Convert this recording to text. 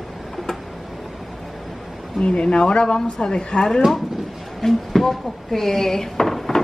Miren, ahora vamos a dejarlo un poco que